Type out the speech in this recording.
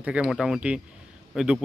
থেকে মোটামুটি ওই দুপুর।